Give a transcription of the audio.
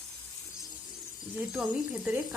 যেহেতু আমি ভেতরে।